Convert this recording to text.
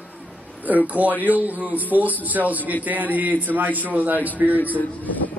Who are quite ill, who have forced themselves to get down here to make sure that they experience it.